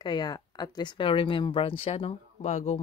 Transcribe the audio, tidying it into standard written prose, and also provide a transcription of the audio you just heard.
Kaya at least may remembrance siya, no? Bago.